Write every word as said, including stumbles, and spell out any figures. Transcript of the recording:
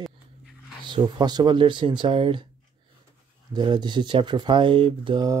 So first of all, let's see inside. There are, this is chapter five, the.